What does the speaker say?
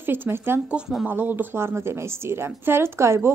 Etməkdən qorxmamalı olduqlarını demək istəyirəm. Fərid Qayıbov.